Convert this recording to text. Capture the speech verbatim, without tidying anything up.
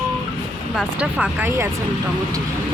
বাসটা ফাঁকাই আছে মোটামুটি।